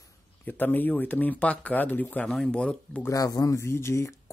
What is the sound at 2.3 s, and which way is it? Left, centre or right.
Speech, centre.